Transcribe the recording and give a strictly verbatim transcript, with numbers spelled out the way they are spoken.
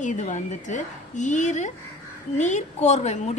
இது வந்துட்டு ஈறு நீர்க்கோர்வை முடி.